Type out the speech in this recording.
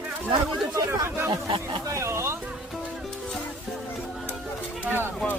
난이도 최상.